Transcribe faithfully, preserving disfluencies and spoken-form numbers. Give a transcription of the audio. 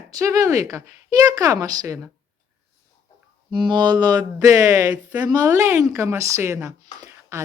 Чи велика? Яка машина? Молодець, це маленька машина. А